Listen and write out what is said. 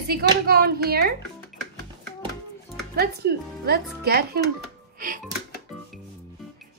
Is he gonna go on here? Let's get him.